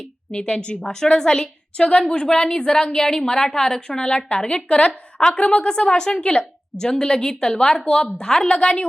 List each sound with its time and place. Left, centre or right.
0.3 s a woman's voice: left